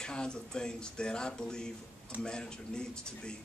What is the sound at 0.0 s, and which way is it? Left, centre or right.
A man's voice, centre.